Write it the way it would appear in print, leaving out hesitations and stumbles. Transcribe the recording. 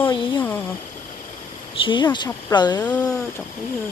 Gì hả? Chỉ là sắp lỡ trong cái.